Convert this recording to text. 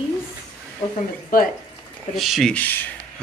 Or from his butt. But sheesh.